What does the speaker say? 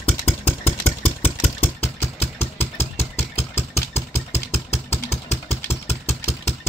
(no speech)